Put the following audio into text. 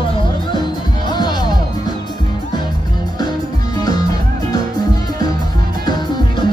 አዎ።